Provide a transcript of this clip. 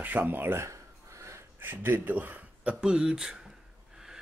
Samale. Dido. A boots.